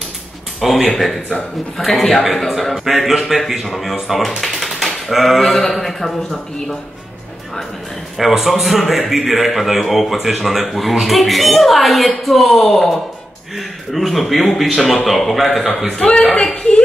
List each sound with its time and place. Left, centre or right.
0.6 s a man's voice: centre
4.6 s typewriter: centre
5.4 s a man's voice: centre
8.2 s a man's voice: centre
16.0 s a man's voice: centre
16.5 s a sound: left